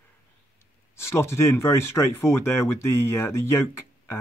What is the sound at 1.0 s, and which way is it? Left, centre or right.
Speech, left.